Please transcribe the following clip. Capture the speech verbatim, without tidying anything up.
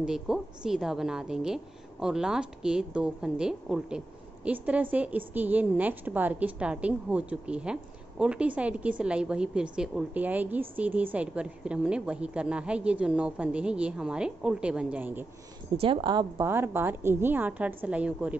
फंदे को सीधा बना देंगे और लास्ट के दो फंदे उल्टे। इस तरह से इसकी ये नेक्स्ट बार की स्टार्टिंग हो चुकी है। उल्टी साइड की सिलाई वही फिर से उल्टी आएगी, सीधी साइड पर फिर हमने वही करना है। ये जो नौ फंदे हैं ये हमारे उल्टे बन जाएंगे। जब आप बार बार इन्हीं आठ आठ सिलाइयों को।